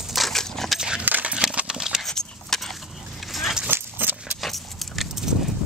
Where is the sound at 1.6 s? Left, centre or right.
Centre.